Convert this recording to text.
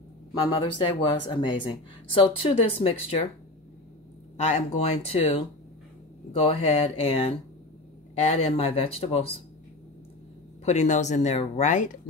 My Mother's Day was amazing. So to this mixture, I am going to go ahead and add in my vegetables, putting those in there right